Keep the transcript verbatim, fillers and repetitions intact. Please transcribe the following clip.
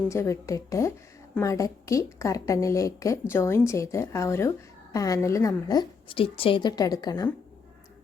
Inch വിട്ടിട്ട് മടക്കി കർട്ടനിലേക്ക് join ചെയ്ത് ആ ഒരു പാനൽ നമ്മൾ സ്റ്റിച്ച് ചെയ്തിട്ടെടുക്കണം.